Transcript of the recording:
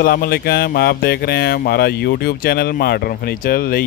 अस्सलाम, आप देख रहे हैं हमारा YouTube channel modern furniture.